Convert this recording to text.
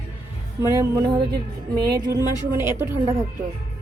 মানে মনে হতো যে মে জুন মাসে মানে এত ঠান্ডা থাকতো।